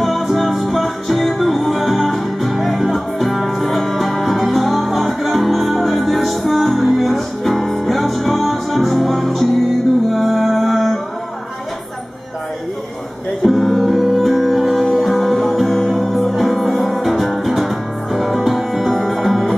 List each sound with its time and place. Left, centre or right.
0.0 s music: centre
13.4 s music: centre